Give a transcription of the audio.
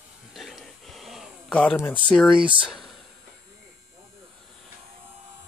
Got them in series.